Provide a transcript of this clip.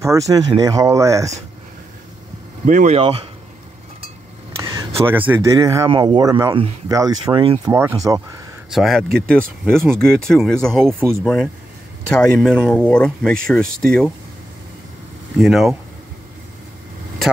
Person and they haul ass. But anyway, y'all. So like I said, they didn't have my water, Mountain Valley Spring from Arkansas. So I had to get this one. This one's good too. It's a Whole Foods brand. Italian mineral water. Make sure it's steel. You know.